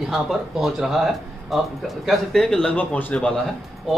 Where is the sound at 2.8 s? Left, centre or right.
Left.